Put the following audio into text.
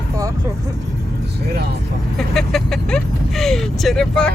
Паху. Жирафа. Черепаха.